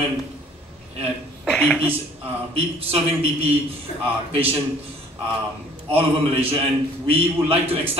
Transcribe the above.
At BP, serving BP patient all over Malaysia, and we would like to extend.